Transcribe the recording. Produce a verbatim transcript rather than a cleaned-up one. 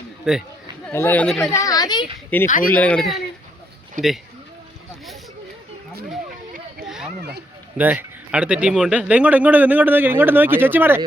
ദേ എല്ലാവരും വന്നിട്ടുണ്ട്. ഇനി ഫുള്ളെല്ലാം കാണിച്ച് ദേ ദേ അടുത്ത ടീമുണ്ട്. ദേ ഇങ്ങോട്ട് ഇങ്ങോട്ട് ഇങ്ങോട്ട് നോക്കി, ഇങ്ങോട്ട് നോക്കി ചേച്ചിമാരെ.